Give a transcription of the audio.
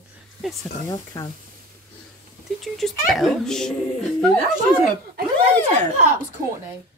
Yes, Ebony, I can. Did you just belch? That was a That was Courtney.